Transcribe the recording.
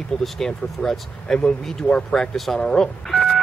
People to scan for threats and when we do our practice on our own.